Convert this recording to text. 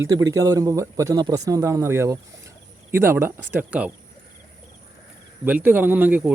Belt പിടിക്കാതെ വരുമ്പോൾ പറ്റുന്ന പ്രശ്നം എന്താണെന്ന് അറിയാവോ? ഇതവിടെ സ്റ്റക്കാവും. ബെൽറ്റ് കറങ്ങുന്നെങ്കിൽ.